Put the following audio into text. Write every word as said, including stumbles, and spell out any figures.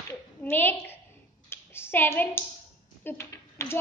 Make seven.